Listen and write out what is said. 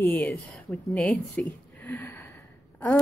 Years with Nancy.